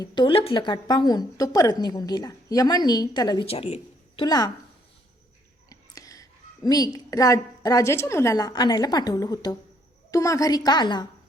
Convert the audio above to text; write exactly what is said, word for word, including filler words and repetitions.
तो लखलखाट पाहून तो परत निघून गेला. यमांनी त्याला विचारले, तुला मी राज राजाच्या मुलाला आणायला पाठवलं होतं, तू माघारी का आला?